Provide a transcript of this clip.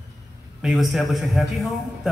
May you establish a happy home.